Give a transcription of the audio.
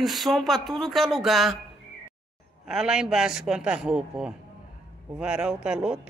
Som pra tudo que é lugar. Olha lá embaixo quanta roupa, ó. O varal tá lotado.